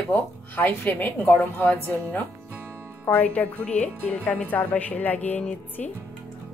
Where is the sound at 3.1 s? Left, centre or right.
Left.